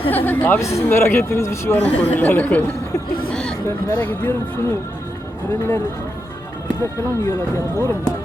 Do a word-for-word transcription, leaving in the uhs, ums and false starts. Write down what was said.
Abi, sizin merak ettiğiniz bir şey var mı konuyla alakalı? Ben merak ediyorum şunu. Koreliler köpek falan yiyorlar diye, doğru mu?